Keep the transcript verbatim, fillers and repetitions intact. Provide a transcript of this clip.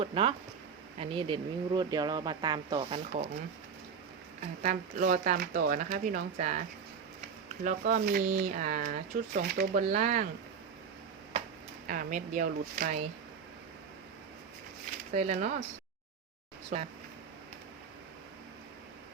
ดเนาะ อันนี้เด่นวิ่งรูดเดี๋ยวเรามาตามต่อกันของ อาตามรอตามต่อนะคะ พี่น้องจ๋า แล้วก็มีอ่าชุดสองตัวบนล่าง อ่าเม็ดเดียวหลุดไป ใส่ละเนาะ